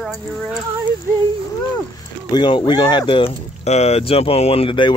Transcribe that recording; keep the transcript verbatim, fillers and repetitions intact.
On your wrist. Hi, baby. We gonna we gonna have to uh, jump on one of the day.